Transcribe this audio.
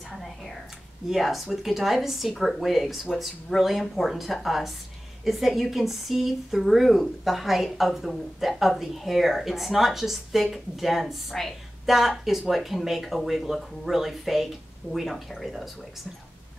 Ton of hair. Yes, with Godiva's Secret Wigs, what's really important to us is that you can see through the height of the hair. It's not just thick, dense. Right. That is what can make a wig look really fake. We don't carry those wigs.